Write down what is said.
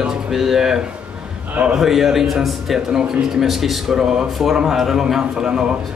Jag tycker vi höjer intensiteten och åker mycket mer skridskor och får de här långa anfallen och